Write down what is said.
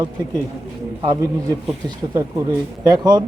থেকে আমি নিজে প্রতিষ্ঠাতা করে এখন।